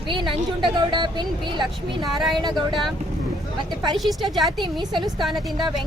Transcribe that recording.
B Nanjundagowda bin B Lakshmi Narayanagowda. ಮತ್ತೆ ಪರಿಶಿಷ್ಟ ಜಾತಿ ಮೀಸಲು ಸ್ಥಾನದಿಂದ.